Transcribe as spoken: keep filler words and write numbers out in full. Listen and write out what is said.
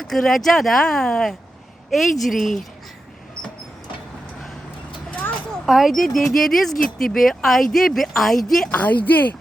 Kıracaksın ha. Ecrin. Ayde dedeniz gitti be. Ayde be. Ayde ayde.